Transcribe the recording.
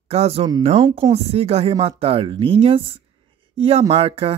Caso não consiga arrematar linhas e a marca.